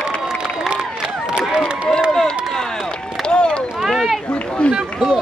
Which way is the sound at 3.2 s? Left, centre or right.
Left.